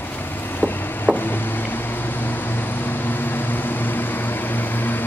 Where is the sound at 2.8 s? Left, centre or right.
Left.